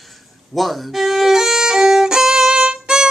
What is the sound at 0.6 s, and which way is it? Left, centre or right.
Violin, centre.